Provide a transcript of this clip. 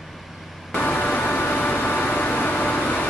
(no speech)